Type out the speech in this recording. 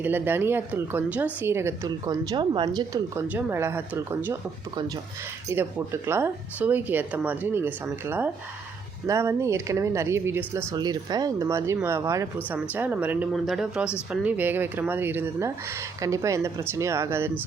இதில் தனியாத்தூள் கொஞ்சம், சீரகத்தூள் கொஞ்சம், மஞ்சத்தூள் கொஞ்சம், மிளகாத்தூள் கொஞ்சம், உப்பு கொஞ்சம் இதை போட்டுக்கலாம். சுவைக்கு ஏற்ற மாதிரி நீங்கள் சமைக்கலாம். நான் வந்து ஏற்கனவே நிறைய வீடியோஸில் சொல்லியிருப்பேன், இந்த மாதிரி வாழைப்பூ சமைச்சா நம்ம 2-3 தடவை ப்ராசஸ் பண்ணி வேக வைக்கிற மாதிரி இருந்ததுன்னா கண்டிப்பாக எந்த பிரச்சனையும் ஆகாதுன்னு.